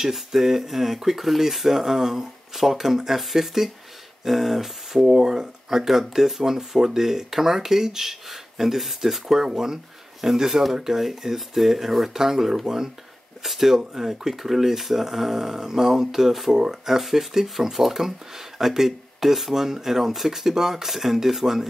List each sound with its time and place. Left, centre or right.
0.1 s speech: centre
5.3 s speech: right
5.8 s speech: centre